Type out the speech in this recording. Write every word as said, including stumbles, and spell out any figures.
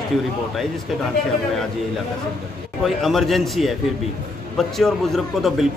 Report आई, जिसके कारण से हमने आज ये इलाका सील कर दिया। कोई इमरजेंसी है फिर भी बच्चे और बुजुर्ग को तो बिल्कुल।